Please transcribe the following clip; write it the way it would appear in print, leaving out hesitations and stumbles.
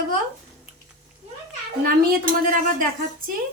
নামিয়ে তোমাদের আবার দেখাচ্ছি।